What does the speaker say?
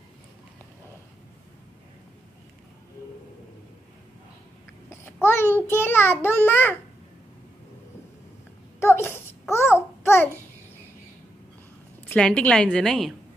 इसको नीचे ला दो माँ, तो इसको ऊपर। स्लैंटिंग लाइंस है ना ये।